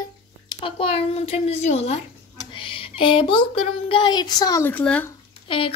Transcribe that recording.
Akvaryumu temizliyorlar. Balıklarım gayet sağlıklı.